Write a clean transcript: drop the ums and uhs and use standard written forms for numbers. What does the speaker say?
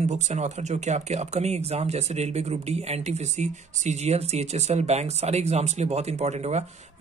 Books and author, जो कि आपके अपकमिंग एग्जाम जैसे railway group D, NTPC, CGL, CHSL, bank, सारे एग्जाम्स के लिए बहुत इंपॉर्टेंट होगा।